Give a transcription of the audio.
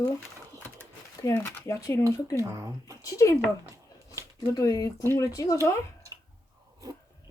그냥 야채 이런 거 섞여 있는 치즈김밥. 이것도 이 국물에 찍어서.